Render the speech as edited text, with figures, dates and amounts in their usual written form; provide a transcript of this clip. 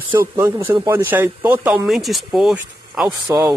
Seu tanque você não pode deixar ele totalmente exposto ao sol.